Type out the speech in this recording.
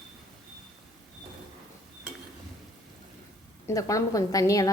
இந்த குழம்பு கொஞ்சம் தண்ணியாக தான்.